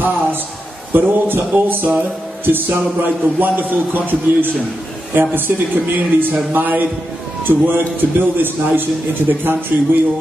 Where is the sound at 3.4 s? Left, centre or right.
Right.